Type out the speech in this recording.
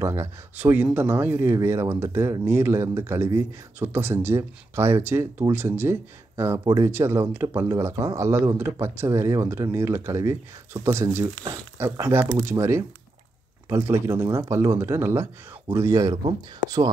சொல்கிறாங்க. ஸோ இந்த நாயுருவி வேரை வந்துட்டு நீரில் இருந்து கழுவி சுத்தம் செஞ்சு காய வச்சு தூள் செஞ்சு பொடி வச்சு அதில் வந்துட்டு பல் விளக்கலாம். அல்லது வந்துட்டு பச்சை வேரையே வந்துட்டு நீரில் கழுவி சுத்தம் செஞ்சு வேப்பங்குச்சி மாதிரி பல் துலக்கிட்டு வந்திங்கன்னா பல் வந்துட்டு நல்லா உறுதியாக இருக்கும். ஸோ.